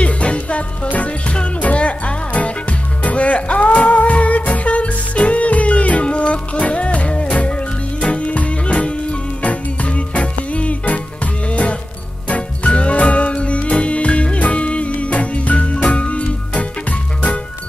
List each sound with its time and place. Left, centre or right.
0.0 s music: left
12.3 s music: left